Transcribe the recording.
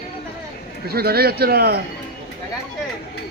পেছনে দেখা যাচ্ছে না।